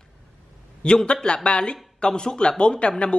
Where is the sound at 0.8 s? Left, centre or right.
Left.